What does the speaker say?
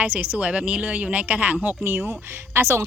สวยๆแบบนี้เลยอยู่ในกระถาง 6 นิ้วส่ง